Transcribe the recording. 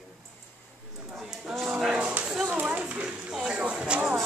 Civil rights came from.